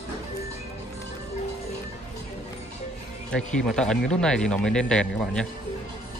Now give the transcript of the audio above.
Đây, khi mà ta ấn cái nút này thì nó mới lên đèn các bạn nhé.